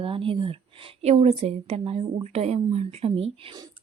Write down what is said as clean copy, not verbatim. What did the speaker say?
आणि हे घर एवढंच आहे. त्यांना उलटं म्हटलं मी.